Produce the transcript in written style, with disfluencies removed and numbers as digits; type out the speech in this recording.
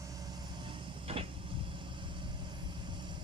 (no speech)